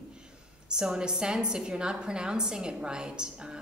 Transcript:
So in a sense, if you're not pronouncing it right,